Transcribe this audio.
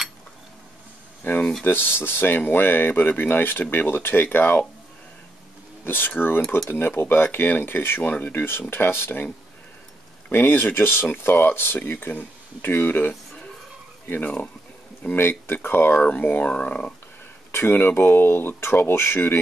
And this the same way, but it'd be nice to be able to take out the screw and put the nipple back in in case you wanted to do some testing. I mean, these are just some thoughts that you can do to, you know, make the car more tunable, troubleshooting.